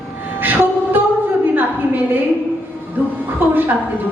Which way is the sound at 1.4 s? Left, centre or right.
Right.